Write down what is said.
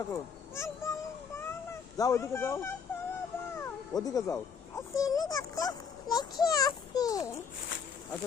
যাও ওদিকে যাও, ওদিকে যাও। রেখে আসছি। আচ্ছা।